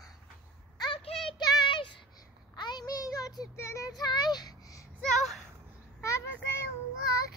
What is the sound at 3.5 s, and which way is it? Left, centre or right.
Child singing, left.